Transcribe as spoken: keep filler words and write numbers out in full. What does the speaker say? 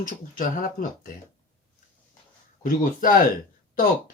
춘추국전 하나뿐이 없대. 그리고 쌀, 떡,